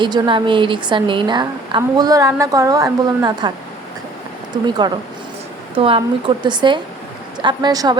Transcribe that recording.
এই জন্য আমি এই রিক্স আর নেই না। আম্মু বললো রান্না করো, আমি বললাম না থাক, তুমি করো। তো আম্মুই করতেছে। আপনারা সবাই।